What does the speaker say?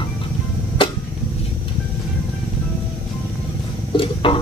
(no speech)